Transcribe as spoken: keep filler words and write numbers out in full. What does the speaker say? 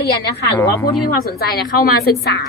รียนเนี่ยค่ะหรือว่าผู้ที่มีความสนใจเนี่ยเข้ามาศึกษา